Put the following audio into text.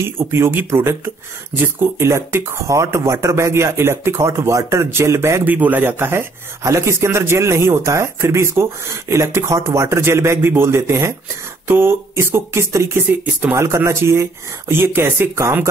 उपयोगी प्रोडक्ट जिसको electric hot water bag या electric hot water gel bag भी बोला जाता है। हालांकि इसके अंदर जेल नहीं होता है, फिर भी इसको electric hot water gel bag भी बोल देते हैं। तो इसको किस तरीके से इस्तेमाल करना चाहिए, ये कैसे काम